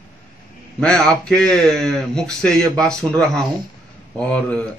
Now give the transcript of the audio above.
मैं आपके मुख से ये बात सुन रहा हूं और।